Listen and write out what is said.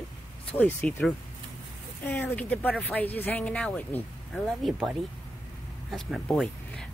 It's totally see-through. Yeah, look at the butterflies just hanging out with me. I love you, buddy. That's my boy.